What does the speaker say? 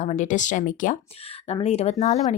വേണ്ടിയിട്ട് ശ്രമിക്കുക. നമ്മൾ 24 മണിക്കൂർ.